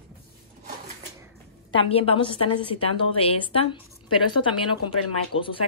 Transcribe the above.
También vamos a estar necesitando de esta, pero esto también lo compré en Michaels. O sea